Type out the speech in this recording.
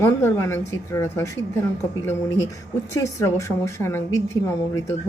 গন্ধর্বানাং চিত্ররথ সিদ্ধানাং কপিল মুনিঃ উচ্চৈশ্রব সমস্যানাং বিদ্ধি মম।